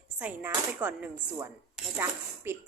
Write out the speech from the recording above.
ใส่น้ำไปก่อน1ส่วนนะจ๊ะปิด